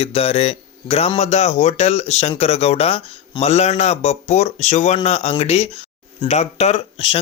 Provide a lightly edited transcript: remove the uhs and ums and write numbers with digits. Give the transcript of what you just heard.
ಇದ್ದಾರೆ. ಗ್ರಾಮದ ಹೋಟೆಲ್ ಶಂಕರಗೌಡ, ಮಲ್ಲಣ್ಣ ಬಪ್ಪೂರ್, ಶಿವಣ್ಣ ಅಂಗಡಿ, ಡಾಕ್ಟರ್.